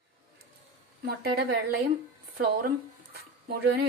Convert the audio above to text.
മുട്ടയുടെ വെള്ളയും ഫ്ലോറും മുഴുവനും.